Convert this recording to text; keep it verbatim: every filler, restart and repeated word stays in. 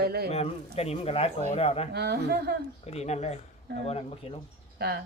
เลย แม่นแค่นี้มันก็หลายโตแล้วนะ อ่า อืมก็ดีนั่นเลยแต่ว่านั้นบ่เขียนลง ค่ะ